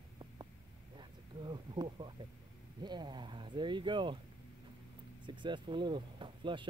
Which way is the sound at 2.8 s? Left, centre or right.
Centre.